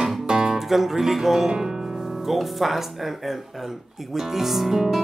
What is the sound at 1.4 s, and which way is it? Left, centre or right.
Speech, right.